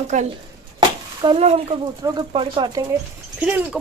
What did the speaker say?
कल ना हम कबूतरों के पर काटेंगे, फिर इनको।